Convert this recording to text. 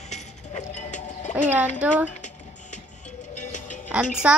And